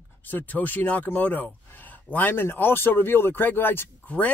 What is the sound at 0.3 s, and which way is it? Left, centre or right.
Speech, left.